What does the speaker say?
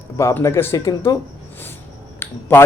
বা আপনাকে সে কিন্তু।